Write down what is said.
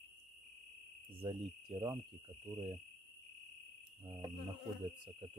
Залить те рамки, которые находятся,